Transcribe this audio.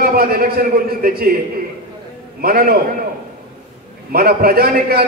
Huzurabad election గురించి తెచ్చి మనను మన ప్రజానికాన్ని.